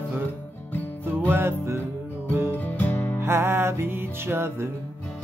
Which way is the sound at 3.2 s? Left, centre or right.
Right.